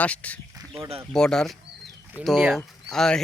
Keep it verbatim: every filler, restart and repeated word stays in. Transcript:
Last border. তো।